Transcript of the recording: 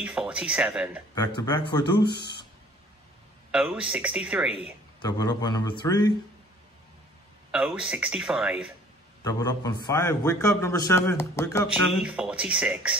47. Back to back for deuce. O63. Double up on number 3. O65. Double up on 5. Wake up, number 7. Wake up, 7. G46.